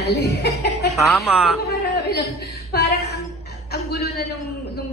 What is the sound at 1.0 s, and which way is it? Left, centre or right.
Speech, centre.